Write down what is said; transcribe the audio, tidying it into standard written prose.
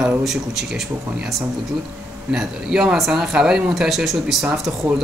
قرار باشه کوچیکش بکنی، اصلا وجود نداره. یا مثلا خبری منتشر شد 27 خرداد.